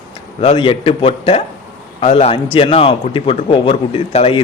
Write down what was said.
அதாவது 8 பொட்டை, அதில் 5 எண்ணம் குட்டி போட்டிருக்கு. ஒவ்வொரு குட்டி தலை.